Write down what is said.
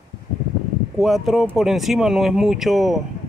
4 por encima no es mucho.